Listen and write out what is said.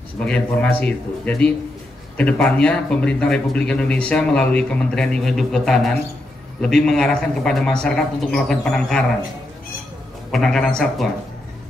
Sebagai informasi itu. Jadi kedepannya pemerintah Republik Indonesia melalui Kementerian Lingkungan Hidup Kehutanan lebih mengarahkan kepada masyarakat untuk melakukan penangkaran satwa.